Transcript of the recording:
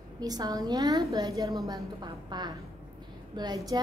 Misalnya belajar membantu papa, belajar.